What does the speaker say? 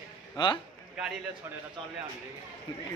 हँ? गाडीले छोडेर चल्ने हामीले।